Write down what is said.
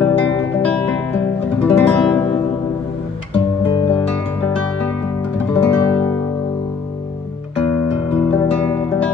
(no speech)